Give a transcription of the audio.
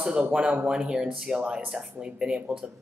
So the one-on-one here in CLI has definitely been able to